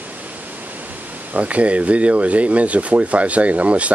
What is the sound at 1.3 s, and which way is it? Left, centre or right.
Speech, right.